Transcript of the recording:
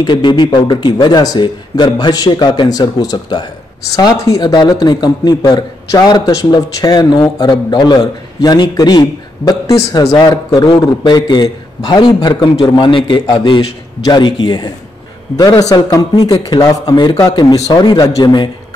के baby powder की वजह से गर्भाशय का कैंसर हो सकता है। साथ ही अदालत ने कंपनी पर 4.69 अरब डॉलर यानी करीब 32,000 करोड़ रुपए के भारी भरकम जुर्माने के आदेश जारी किए हैं। दरअसल कंपनी के खिलाफ अमेरिका के मिसौरी राज्य में